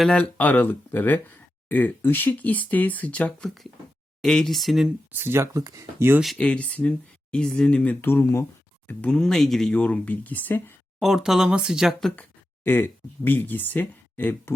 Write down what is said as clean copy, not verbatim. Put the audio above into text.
Paralel aralıkları, ışık isteği, sıcaklık eğrisinin, sıcaklık yağış eğrisinin izlenimi, durumu, bununla ilgili yorum bilgisi, ortalama sıcaklık bilgisi. Bu